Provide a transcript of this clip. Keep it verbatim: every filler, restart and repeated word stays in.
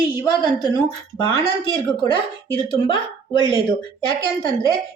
ಇವಾಗಂತೂ ಬಾಣಂತಿಯರಿಗೂ ಕೂಡ ಇದು ತುಂಬ ಒಳ್ಳೆಯದು. ಯಾಕೆ ಅಂತಂದರೆ.